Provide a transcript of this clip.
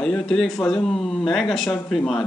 Aí eu teria que fazer um mega chave primária.